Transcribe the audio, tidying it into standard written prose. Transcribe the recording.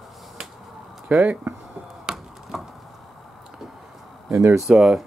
Okay. And there's